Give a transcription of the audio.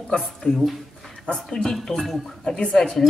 Лук остыл. Остудить тузлук обязательно.